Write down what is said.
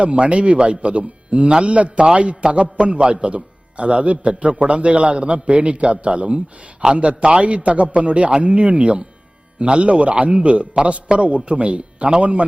மனைவி வாய்ப்பதும் நல்ல தாய் தகப்பன் வாய்ப்பதும், அதாவது பெற்ற குழந்தைகளாக இருந்தால் பேணி காத்தாலும் அந்த தாய் தகப்பனுடைய அந்யுன்யம், நல்ல ஒரு அன்பு, பரஸ்பர ஒற்றுமை, கணவன்.